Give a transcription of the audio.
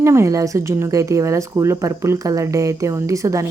చిన్న లాగ్స్ జున్నుకైతే ఇవాళ స్కూల్లో purple colour day అయితే ఉంది. సో దాని